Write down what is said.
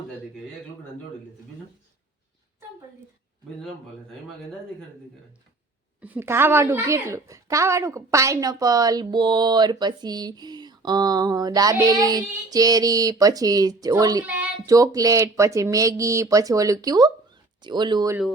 જાજી કે એક લુગડાને જોડી લીધી, બીજું? ચંપલ લીધા. બીજું ચંપલ લીધા. એમાં કઈ જાજી ખરીદી કરે? ખાવાનું કેટલું ખાવાનું? પાઇનેપલ, બોર, પછી દાબેલી, ચેરી, પછી ઓલી ચોકલેટ, પછી મેગી, પછી ઓલું કેવું ઓલું.